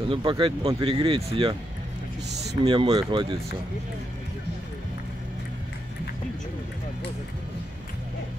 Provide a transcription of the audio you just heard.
Ну, пока он перегреется, у меня мой охладится.